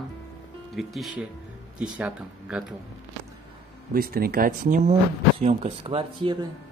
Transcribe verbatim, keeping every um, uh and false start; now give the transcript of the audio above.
В две тысячи десятом году. Быстренько отсниму. Съемка с квартиры.